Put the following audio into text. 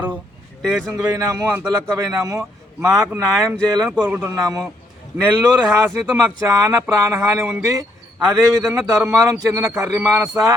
స్టేషన్కి పోయినాము, అంతలక్క పోయినాము. మాకు న్యాయం చేయాలని కోరుకుంటున్నాము. నెల్లూరు హాసినితో మాకు చాలా ప్రాణహాని ఉంది. అదేవిధంగా ధర్మారం చెందిన కర్రిమానస.